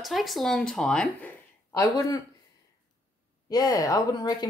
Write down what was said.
It takes a long time. I wouldn't recommend.